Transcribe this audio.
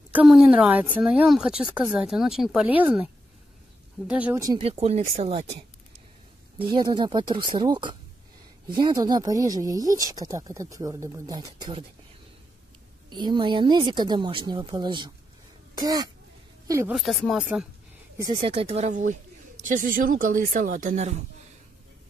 Кому не нравится, но я вам хочу сказать, он очень полезный, даже очень прикольный в салате. Я туда потру сырок, я туда порежу яичко, так, это твердый будет, да, это твердый. И майонезика домашнего положу. Да, или просто с маслом и со всякой творовой. Сейчас еще рукколы и салата нарву.